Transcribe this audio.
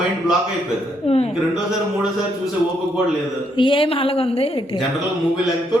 Mind block అయిపోయింది. ఇంక రెండోసారి మూడోసారి చూసే ఓపిక కూడా లేదు. ఏం అలాగుంది? General movie length.